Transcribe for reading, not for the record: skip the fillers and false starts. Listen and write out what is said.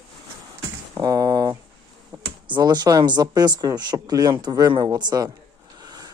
Залишаємо записку, щоб клієнт вимив оце.